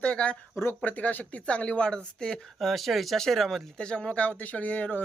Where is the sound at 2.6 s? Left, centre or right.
Centre.